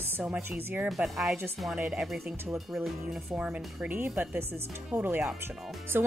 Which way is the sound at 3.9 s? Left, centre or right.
Right.